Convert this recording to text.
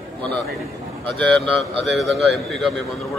మన అజయ్ అన్న, అదేవిధంగా ఎంపీగా మేమందరూ కూడా.